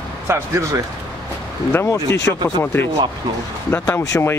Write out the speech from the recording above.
Саш, держи. Да можете еще посмотреть. Лапнул. Да там еще мои.